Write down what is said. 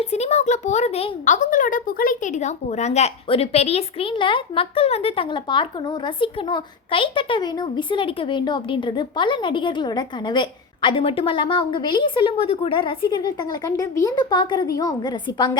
சினிமாவுக்குள்ள போறதே அவங்களோட புகழை தேடி தான் போறாங்க. ஒரு பெரிய ஸ்கிரீன்ல மக்கள் வந்து தங்களை பார்க்கணும், ரசிக்கணும், கைத்தட்ட வேணும், விசில் அடிக்க வேண்டும் அப்படின்றது பல நடிகர்களோட கனவு. அது மட்டும் இல்லாம அவங்க வெளியே செல்லும் போது கூட ரசிகர்கள் தங்களை கண்டு வியந்து பார்க்கறதையும் அவங்க ரசிப்பாங்க.